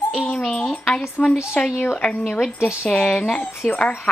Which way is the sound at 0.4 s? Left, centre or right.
Centre.